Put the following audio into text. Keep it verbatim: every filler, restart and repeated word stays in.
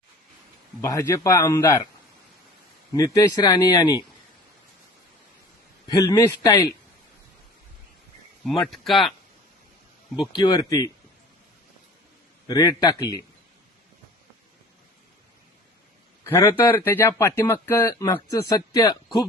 भाजपा आमदार नितेश राणे यांनी फिल्मी स्टाईल मटका बुक्कीवरती रेड टाकली. खर तर त्याच्या पाठीमाग मागचं सत्य खूप.